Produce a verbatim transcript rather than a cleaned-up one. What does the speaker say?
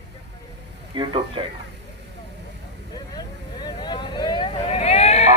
YouTube channel.